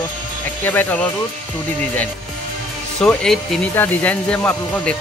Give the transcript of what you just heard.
একেবাৰে তলতো 2D design. চ' এই তিনিটা ডিজাইন যে মই আপোনালোকক।